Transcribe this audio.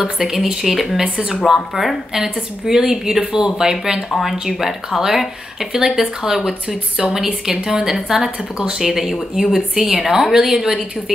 Lipstick in the shade Mrs. Romper, and it's this really beautiful, vibrant orangey red color. I feel like this color would suit so many skin tones, and it's not a typical shade that you would see, you know. I really enjoy the Too Faced.